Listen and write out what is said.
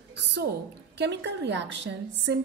So, chemical reaction simply